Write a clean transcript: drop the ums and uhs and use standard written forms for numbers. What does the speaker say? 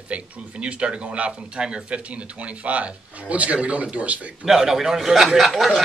Fake proof, and you started going out from the time you were 15 to 25. Once again, we don't endorse fake proof. No, we don't endorse fake or.